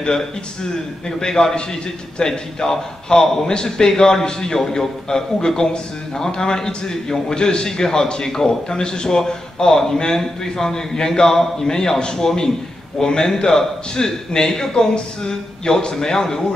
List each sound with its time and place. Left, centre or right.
0.0 s a man's voice: centre